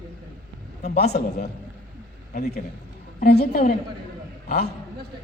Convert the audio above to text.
ನಮ್ಮ ಬಾಸ್ ಅಲ್ವಾ ಸರ್, ಅದಕ್ಕೇನೆ. ರಜತ್ ಅವರೇ. ಆ.